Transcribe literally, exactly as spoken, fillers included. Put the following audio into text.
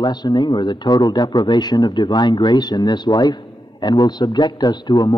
Lessening or the total deprivation of divine grace in this life, and will subject us to a more